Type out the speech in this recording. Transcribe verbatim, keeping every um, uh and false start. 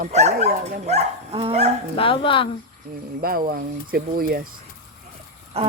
Ampalaya, gano'n. Ah. Bawang. Mm, bawang, sibuyas.